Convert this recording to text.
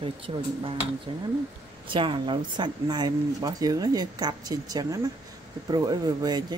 ជ្រុញបានអញ្ចឹងណា។ ចាឥឡូវសាច់ណែមរបស់យើងយើងកាត់ជាអញ្ចឹងណា ពីព្រោះអីវាវែងអញ្ចឹង។